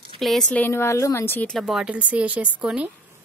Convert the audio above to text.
Place లేని వాళ్ళు మంచి ఇట్లా బాటిల్స్ వేసేసుకొని.